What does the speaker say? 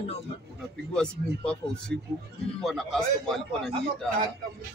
Unapigiwa simu mpaka usiku. Nilikuwa na customer alikuwa ananiita.